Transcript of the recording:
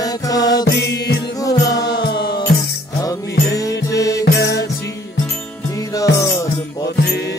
একা দীর্ঘ রাত আমি হেঁটে গেছি বিরান পথে।